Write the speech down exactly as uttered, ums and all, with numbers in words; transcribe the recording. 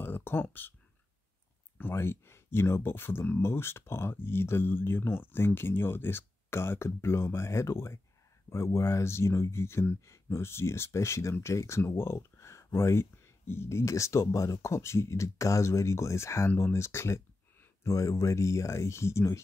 By the cops, right? You know, but for the most part, you, the, you're not thinking, yo, this guy could blow my head away, right? Whereas, you know, you can, you know, especially them Jakes in the world, right? You get stopped by the cops. You, the guy's already got his hand on his clip, right? Ready, uh, he, you know,